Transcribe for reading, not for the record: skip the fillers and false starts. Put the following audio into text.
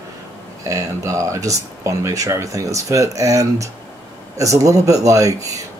And I just want to make sure everything is fit. And it's a little bit like